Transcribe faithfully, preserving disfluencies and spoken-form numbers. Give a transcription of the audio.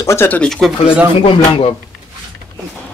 Wacha hata nichukue vitu zangu. Fungua mlango hapo.